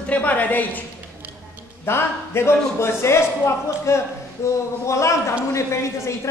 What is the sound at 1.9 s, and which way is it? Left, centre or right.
A man's voice, left.